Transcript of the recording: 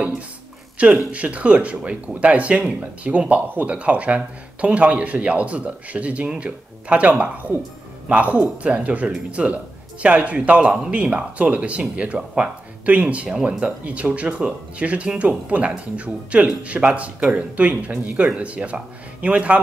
的意思。这里是特指为古代仙女们提供保护的靠山，通常也是窑子的实际经营者。他叫马户，马户自然就是驴子了。下一句刀郎立马做了个性别转换，对应前文的一丘之貉。其实听众不难听出，这里是把几个人对应成一个人的写法，因为他。